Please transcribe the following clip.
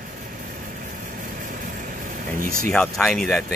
And you see how tiny that thing